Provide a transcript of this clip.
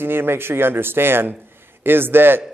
You need to make sure you understand is that